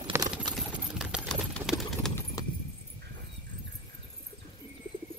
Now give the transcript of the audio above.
(no speech)